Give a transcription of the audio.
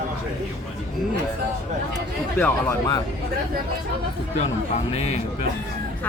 ซุปเปรี้ยวอร่อยมาก ซุปเปรี้ยวขนมปังนี่ซุปเปรี้ยวขนมปัง